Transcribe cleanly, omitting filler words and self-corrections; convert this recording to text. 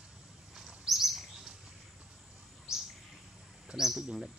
ខាងនេះតិចយើងលេច។